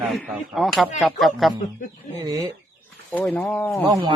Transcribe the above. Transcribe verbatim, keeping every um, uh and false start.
ครับ อ๋อครับครับครับครับ นี่นี่ โอ้ยเนาะ บ่หัว